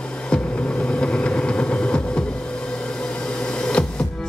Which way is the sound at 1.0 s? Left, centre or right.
Centre.